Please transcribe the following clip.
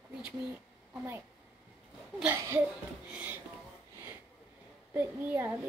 Reach me on my but yeah.